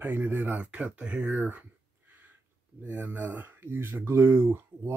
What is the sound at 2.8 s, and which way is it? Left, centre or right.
Speech, right.